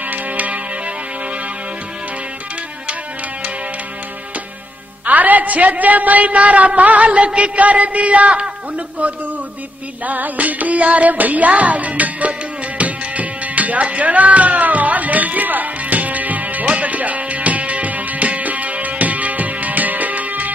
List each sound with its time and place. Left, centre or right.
0.1 s music: right
5.0 s a man's voice: right
10.0 s music: right